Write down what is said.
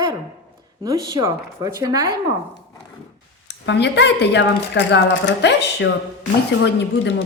Ну що, починаємо? Пам'ятаєте, я вам сказала про те, що ми сьогодні будемо